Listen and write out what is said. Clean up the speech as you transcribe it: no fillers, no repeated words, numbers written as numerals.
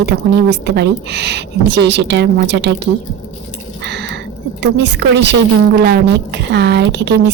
তখনই বুঝতে পারি যে সেটার মজাটা কি। তো মিস করি সেই দিনগুলো অনেক। আর কে কে মিস